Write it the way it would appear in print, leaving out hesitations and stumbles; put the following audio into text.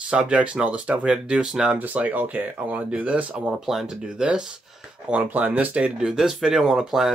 Subjects and all the stuff we had to do. So now I'm just like, okay, I want to do this. I want to plan to do this. I want to plan this day to do this video. I want to plan.